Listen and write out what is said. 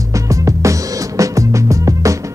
(no speech)